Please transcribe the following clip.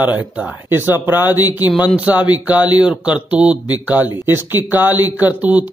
रहता है। इस अपराधी की मंशा भी काली और करतूत भी काली। इसकी काली करतूत।